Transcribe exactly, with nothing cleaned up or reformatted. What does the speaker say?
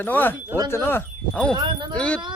เนาะตดซะเนาะเอาอืด